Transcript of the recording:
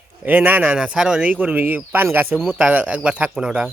এ না না না, সার এই করবি, পান গাছে মোতা একবার থাকবো না ওটা।